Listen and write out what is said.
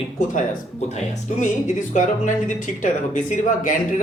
কোথায় আসবে? কোথায় আসবে? তুমি যদি square of nine যদি ঠিকঠাক দেখো, বেশিরভাগ গ্যান্ট্রি।